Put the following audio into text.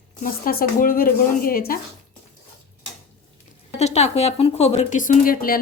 मस्त असा गूळ विरघळून घ्यायचा. आता टाकूया आपण खोबरं किसून घेतलेलं.